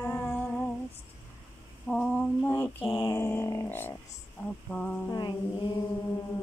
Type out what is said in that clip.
All my cares upon you.